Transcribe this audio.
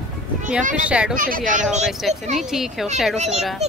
या फिर शेडो से भी आ रहा होगा इस टाइप से। नहीं ठीक है, वो शेडो से हो रहा है।